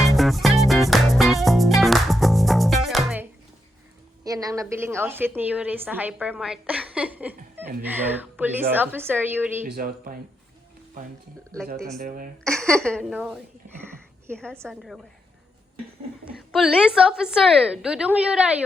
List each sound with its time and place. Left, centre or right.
0.2 s music: centre
4.2 s a woman's voice: centre
9.6 s speech: right
11.9 s speech: right
12.5 s a woman's voice: centre
13.8 s a sound: centre
14.3 s a woman's voice: centre
16.2 s a woman's voice: centre